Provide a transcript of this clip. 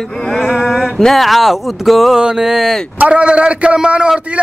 Neecaw udgooney. Arooda reer kalmaano horta.